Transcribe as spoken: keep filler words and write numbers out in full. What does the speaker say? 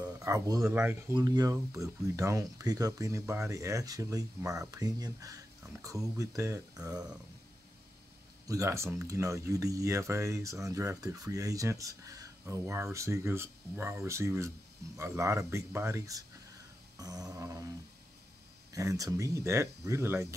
I would like Julio, but if we don't pick up anybody, actually, my opinion, I'm cool with that. Um, we got some, you know, U D E F As, undrafted free agents, uh, wide receivers, wide receivers, a lot of big bodies. Um, and to me, that really like